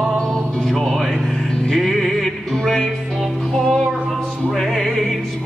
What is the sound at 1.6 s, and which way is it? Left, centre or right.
Music, centre.